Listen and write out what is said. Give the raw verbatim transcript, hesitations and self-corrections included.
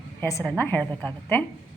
ಹೆಸರನ್ನು ಹೇಳಬೇಕಾಗತ್ತೆ.